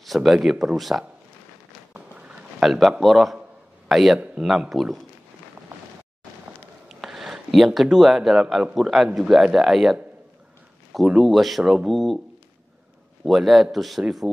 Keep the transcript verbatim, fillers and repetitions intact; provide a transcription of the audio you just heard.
sebagai perusak. Al-Baqarah ayat enam puluh. Yang kedua, dalam Al-Quran juga ada ayat kulu washrabu wa la tusrifu.